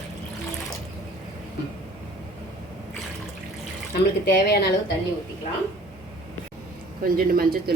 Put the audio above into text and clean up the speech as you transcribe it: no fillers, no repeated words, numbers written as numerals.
நம்மளுக்கு தேவையான அளவு தண்ணி ஊற்றிக்கலாம். கொஞ்சோண்டு மஞ்சத்தூள்.